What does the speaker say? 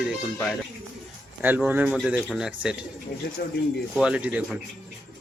দেখুন পায়রা অ্যালবামের মধ্যে দেখুন এক সেট, কোয়ালিটি দেখুন।